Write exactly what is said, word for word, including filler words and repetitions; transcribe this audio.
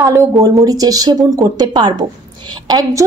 কালো গোলমরিচের সেবন করতে পারবো। একজন।